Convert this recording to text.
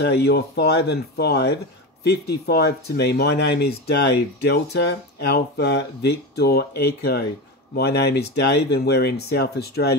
You're 5 and 5, 55 to me. My name is Dave, Delta Alpha Victor Echo. My name is Dave and we're in South Australia.